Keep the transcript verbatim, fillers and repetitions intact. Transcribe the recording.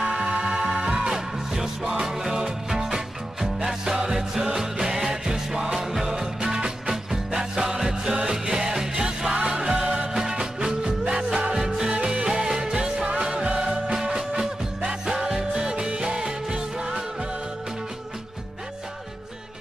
Just one look, that's all it took, yeah, just one look. That's all it took, yeah, just one look. That's all it took, yeah, just one look. That's all it took, yeah, just one look. That's all it took.